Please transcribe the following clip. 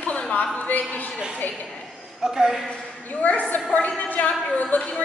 Pull him off of it, you should have taken it. Okay. You were supporting the jump, you were looking where